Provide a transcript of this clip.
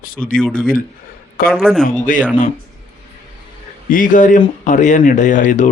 സുധി ഒടുവിൽ കള്ളനാവുകയാണ്. ഈ കാര്യം അറിയാനിടയായതോടെ.